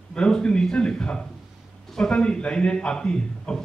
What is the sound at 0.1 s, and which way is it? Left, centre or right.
A man's voice, centre.